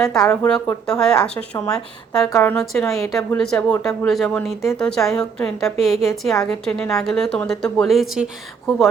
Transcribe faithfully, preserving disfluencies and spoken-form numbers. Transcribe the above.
তাড়াহুড়ো করতে হয় আসার সময়, তার কারণ হচ্ছে নয় এটা ভুলে যাব ওটা ভুলে যাব নিতে। তো যাই হোক, ট্রেনটা পেয়ে গেছি। আগের ট্রেনে না গেলেও তোমাদের তো বলেইছি খুব।